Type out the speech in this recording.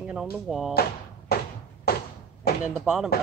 It on the wall, and then the bottom